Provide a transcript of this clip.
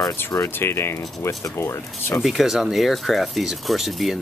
Starts rotating with the board. So and because on the aircraft, these of course would be in